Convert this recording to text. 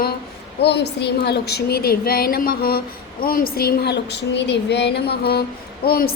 ओम श्री महालक्ष्मी देव्याय नमः. ओम श्री महालक्ष्मी देव्याय नमः. ओम.